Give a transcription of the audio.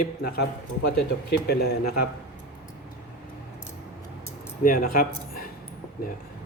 นะครับ ผมก็จะจบคลิปไปเลยนะครับ เนี่ยนะครับ เนี่ย